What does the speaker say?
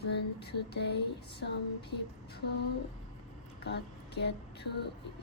Even today, some people get to.